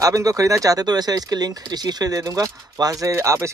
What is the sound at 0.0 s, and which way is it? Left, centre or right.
Speech, right.